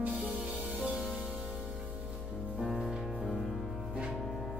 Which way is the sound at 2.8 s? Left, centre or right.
Centre.